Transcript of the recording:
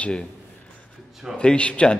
그치? 되게 쉽지 않.